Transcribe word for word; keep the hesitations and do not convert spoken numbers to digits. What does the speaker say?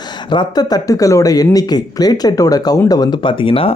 ரத்த தட்டுக்களோட எண்ணிக்கை, பிளேட்லெட்டோட கவுண்டை வந்து பார்த்தீங்கன்னா.